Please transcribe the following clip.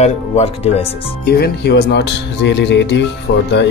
Work devices. Even he was not really ready for the